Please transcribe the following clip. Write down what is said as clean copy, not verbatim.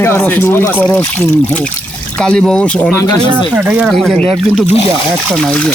করস রুই, করস কালীবাউস, অনেক কিছু। এই যে নেট কিন্তু দুইটা, একটা না, এই যে।